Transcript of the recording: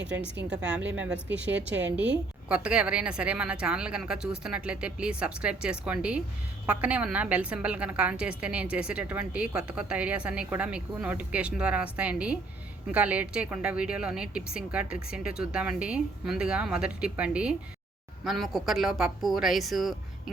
ఫ్రెండ్స్కి ఇంకా ఫ్యామిలీ మెంబర్స్కి షేర్ చేయండి. కొత్తగా ఎవరైనా సరే మన ఛానల్ కనుక చూస్తున్నట్లయితే ప్లీజ్ సబ్స్క్రైబ్ చేసుకోండి. పక్కనే ఉన్న బెల్ సింబల్ కనుక ఆన్ చేస్తే నేను చేసేటటువంటి కొత్త కొత్త ఐడియాస్ అన్నీ కూడా మీకు నోటిఫికేషన్ ద్వారా వస్తాయండి. ఇంకా లేట్ చేయకుండా వీడియోలోని టిప్స్ ఇంకా ట్రిక్స్ ఏంటో చూద్దామండి. ముందుగా మొదటి టిప్ అండి, మనము కుక్కర్లో పప్పు, రైసు.